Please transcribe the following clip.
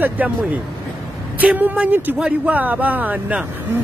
Basajja mwe, temumanyi nti waliwo abaana.